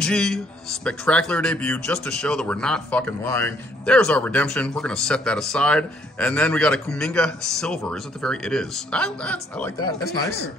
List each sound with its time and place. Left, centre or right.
0.0 s speech: centre